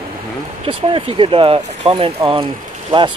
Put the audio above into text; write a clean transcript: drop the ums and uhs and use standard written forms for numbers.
Just wonder if you could comment on last